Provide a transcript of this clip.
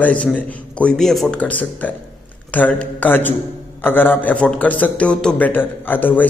Price में कोई भी अफोर्ड कर सकता है। थर्ड, काजू। अगर आप अफोर्ड कर सकते हो तो बेटर, अदरवाइज।